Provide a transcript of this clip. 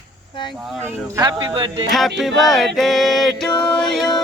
Happy birthday. Happy birthday to you.